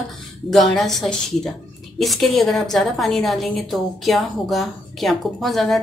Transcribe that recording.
गाढ़ा सा शीरा। इसके लिए अगर आप ज़्यादा पानी डालेंगे तो क्या होगा कि आपको बहुत ज़्यादा।